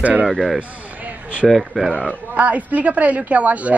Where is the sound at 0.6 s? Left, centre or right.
Right.